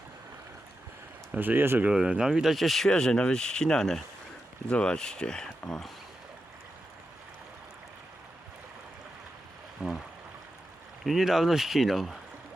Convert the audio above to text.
Znaczy jest ogrodzone. Tam widać jest świeże, nawet ścinane. Zobaczcie. O. O. I niedawno ścinał.